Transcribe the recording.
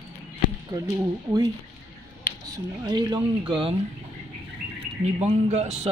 Kaluoy. So naay langgam nibangga sa.